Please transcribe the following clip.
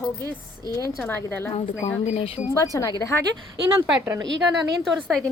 ಹೋಗಿ ಏನ್ ಚೆನ್ನಾಗಿದೆ ಅಲ್ಲ ಹೌದು, ಸ್ನೇಹ? ಕಾಂಬಿನೇಷನ್. ತುಂಬಾ ಚೆನ್ನಾಗಿದೆ. ಹಾಗೆ ಇನ್ನೊಂದು ಪ್ಯಾಟ್ರನ್ ಈಗ ನಾನು ಏನ್ ತೋರಿಸ್ತಾ ಇದ್ದೀನಿ.